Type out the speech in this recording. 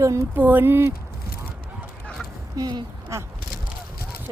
Punpun. Ah.